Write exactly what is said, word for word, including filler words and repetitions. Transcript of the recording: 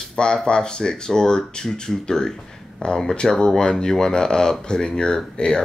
five five six or two two three, um, whichever one you wanna uh, put in your A R.